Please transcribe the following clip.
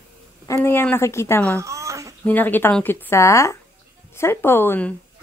Ano yung nakikita mo? May nakikita kang cute sa cellphone.